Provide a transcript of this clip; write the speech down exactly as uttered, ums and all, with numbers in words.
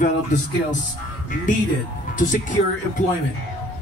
Develop the skills needed to secure employment.